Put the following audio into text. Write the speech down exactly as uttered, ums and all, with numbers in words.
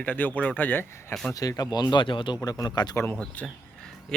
এটা দিয়ে উপরে ওঠা যায়, এখন সিঁড়িটা বন্ধ আছে, হয়তো উপরে কোনো কাজকর্ম হচ্ছে।